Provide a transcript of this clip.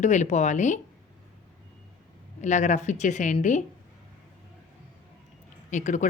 వెళ్ళిపోవాలి. ఇలాగ రఫ్ ఇచ్చేసేయండి. ఇక్కడ కూడా.